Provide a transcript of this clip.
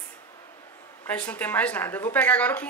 Pra gente não ter mais nada. Eu vou pegar agora o